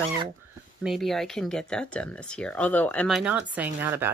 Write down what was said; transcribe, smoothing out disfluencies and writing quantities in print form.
So maybe I can get that done this year. Although, am I not saying that about